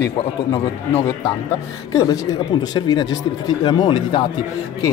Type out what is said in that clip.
980, che dovrebbe appunto servire a gestire tutta la mole di dati che